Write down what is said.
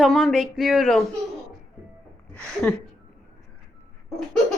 Tamam, bekliyorum.